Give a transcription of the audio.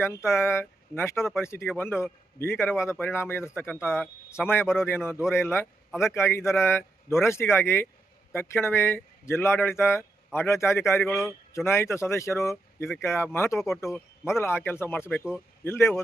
ಅತ್ಯಂತ ನಷ್ಟದ ಪರಿಸ್ಥಿತಿಗೆ ಬಂದು ಭೀಕರವಾದ ಪರಿಣಾಮ ಎದುರಿಸ್ತಕ್ಕಂಥ ಸಮಯ ಬರೋದೇನು ದೂರ ಇಲ್ಲ. ಅದಕ್ಕಾಗಿ ಇದರ ದುರಸ್ತಿಗಾಗಿ ತಕ್ಷಣವೇ ಜಿಲ್ಲಾಡಳಿತ, ಆಡಳಿತಾಧಿಕಾರಿಗಳು, ಚುನಾಯಿತ ಸದಸ್ಯರು ಇದಕ್ಕೆ ಮಹತ್ವ ಕೊಟ್ಟು ಮೊದಲು ಆ ಕೆಲಸ ಮಾಡಿಸಬೇಕು. ಇಲ್ಲದೆ.